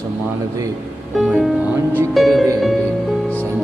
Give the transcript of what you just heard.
மானது உம்மை வாஞ்சிக்கிறது என்று.